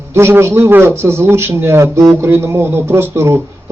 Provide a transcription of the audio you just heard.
Дуже важливо це залучення до україномовного простору.